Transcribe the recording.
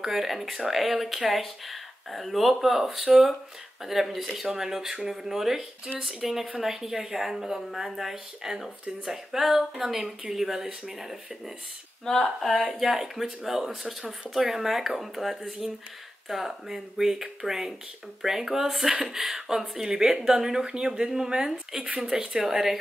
En ik zou eigenlijk graag lopen of zo. Maar daar heb ik dus echt wel mijn loopschoenen voor nodig. Dus ik denk dat ik vandaag niet ga gaan, maar dan maandag en of dinsdag wel. En dan neem ik jullie wel eens mee naar de fitness. Maar ja, ik moet wel een soort van foto gaan maken om te laten zien dat mijn wig prank een prank was. Want jullie weten dat nu nog niet op dit moment. Ik vind het echt heel erg.